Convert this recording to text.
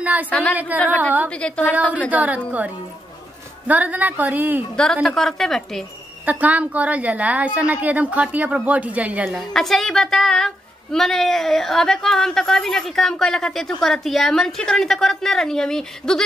ना ऐसा लेके हमारे टूटल बाटे, टूट जाई तोहर तब ना दर्द करी, दर्द ना करी। दर्द तो करते बाटे। त काम करल जाला, ऐसा ना कि एकदम खटिया पर बैठ जाइल जाला। अच्छा ये बता, माने अबे कह हम तो कहबी ना कि काम कइला खातिर तू करतिया, माने ठीक रहनी त करत ना रहनी हमी दू।